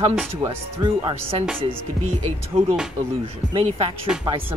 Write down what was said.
Comes to us through our senses could be a total illusion, manufactured by some